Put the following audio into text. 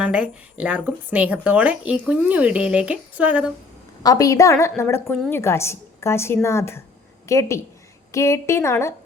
എല്ലാവർക്കും സ്നേഹത്തോടെ ഈ കുഞ്ഞു വീഡിയോയിലേക്ക് സ്വാഗതം. അപ്പോൾ ഇതാണ് നമ്മുടെ കുഞ്ഞു കാശി, കാശിനാഥ് KT എന്നാണ്.